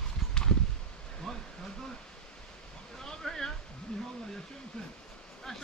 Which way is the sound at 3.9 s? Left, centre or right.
Left.